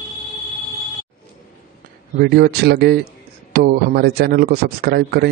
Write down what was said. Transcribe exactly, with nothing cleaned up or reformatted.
Video अच्छी लगे तो हमारे चैनल को सब्सक्राइब करें।